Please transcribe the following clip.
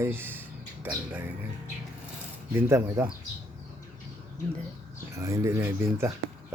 Guys, ganda yun guys. Binta mo ito? Hindi. Ah, hindi na ibinta.